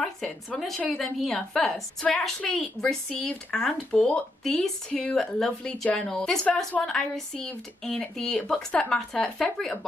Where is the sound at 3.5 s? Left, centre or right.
Centre.